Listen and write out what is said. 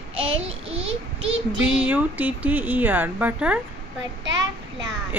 L E T T. B U T T E R, butter. Butterfly.